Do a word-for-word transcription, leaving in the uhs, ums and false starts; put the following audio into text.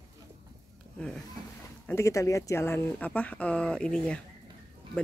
Nah, nanti kita lihat jalan apa uh, ininya.